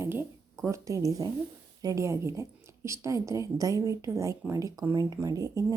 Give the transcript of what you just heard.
ಹಾಗೆ ಕುರ್ತಿ ಡಿಸೈನ್ ರೆಡಿಯಾಗಿದೆ. ಇಷ್ಟ ಇದ್ದರೆ ದಯವಿಟ್ಟು ಲೈಕ್ ಮಾಡಿ, ಕಾಮೆಂಟ್ ಮಾಡಿ. ಇನ್ನು.